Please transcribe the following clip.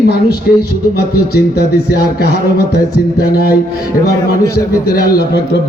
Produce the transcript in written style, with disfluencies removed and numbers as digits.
মানুষকেই শুধুমাত্র চিন্তা দিছে, আর কাহারও মাথায় চিন্তা নাই। এবার মানুষের ভিতরে আল্লাহ পাক।